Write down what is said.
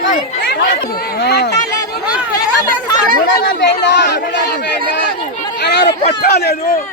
పట్టా లేదు.